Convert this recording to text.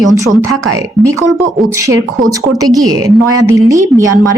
নিয়ন্ত্রণ থাকায় বিকল্প উৎসের খোঁজ করতে গিয়ে নয়াদিল্লি মিয়ানমারের।